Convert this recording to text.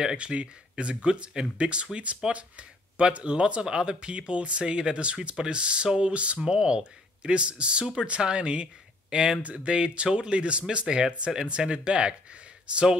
There actually is a good and big sweet spot, but lots of other people say that the sweet spot is so small. It is super tiny, and they totally dismiss the headset and send it back. So